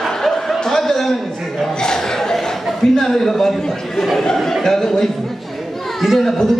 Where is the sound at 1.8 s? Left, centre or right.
Centre.